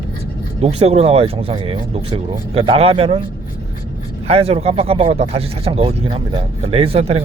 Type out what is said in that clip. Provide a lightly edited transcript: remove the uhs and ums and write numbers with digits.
녹색으로 나와야 정상이에요. 녹색으로. 그러니까 나가면은 하얀색으로 깜빡깜빡하다 다시 살짝 넣어주긴 합니다. 그러니까 lane centering.